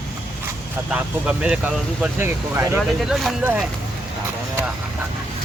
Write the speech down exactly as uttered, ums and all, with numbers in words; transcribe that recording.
આ તાપો ગમે તે કરવું પડશે કે કોઈ દરવાજો કેટલો ઠંડો હે.